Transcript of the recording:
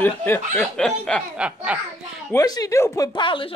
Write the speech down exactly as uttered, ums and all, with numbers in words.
What she do? Put polish